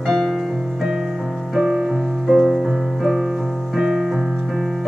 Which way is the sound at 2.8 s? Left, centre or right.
Centre.